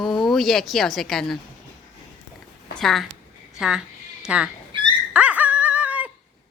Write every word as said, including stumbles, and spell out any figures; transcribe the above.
อ้ยแยกเขี้ยวใส่กันนะ ชา ชา ชา อ้ายอ้าย